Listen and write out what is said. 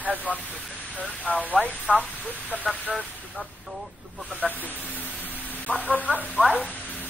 Has one question, sir. Why some good conductors do not show superconductivity? What? Why?